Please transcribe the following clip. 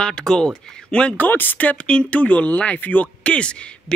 God. When God step into your life, your case.